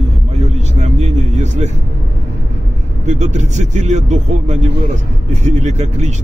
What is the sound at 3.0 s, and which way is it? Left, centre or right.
A man's voice, right.